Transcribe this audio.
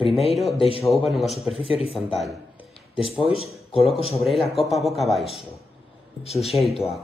Primeiro deixo a uva nunha superficie horizontal. Despois coloco sobre ela a copa boca abaixo. Suxéitoa.